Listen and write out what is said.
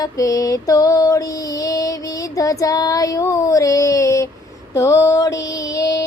કે તોડી એવી ધજાયું રે, તોડી.